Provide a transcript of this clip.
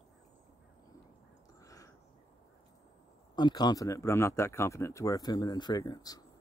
I'm confident, but I'm not that confident to wear a feminine fragrance.